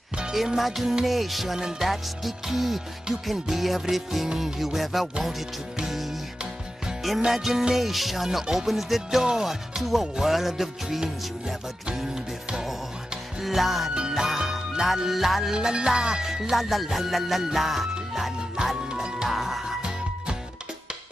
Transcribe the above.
Imagination, and that's the key. You can be everything you ever wanted to be. Imagination opens the door to a world of dreams you never dreamed before. La la la la la la la la la la la la la la la la.